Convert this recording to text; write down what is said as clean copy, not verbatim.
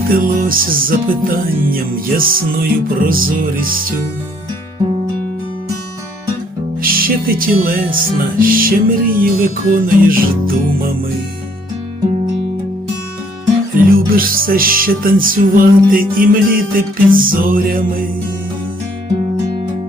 Тилось з запитанням ясною прозорістю. Ще ти тілесна, ще мрії виконуєш думами. Любиш все ще танцювати і мліти під зорями.